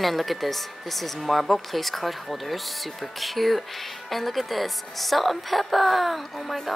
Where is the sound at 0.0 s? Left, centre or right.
Centre.